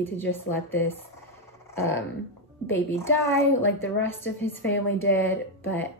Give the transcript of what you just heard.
To just let this baby die like the rest of his family did, but